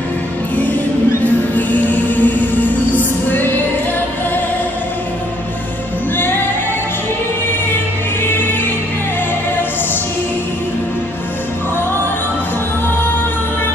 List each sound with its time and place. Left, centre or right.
1.2 s music: left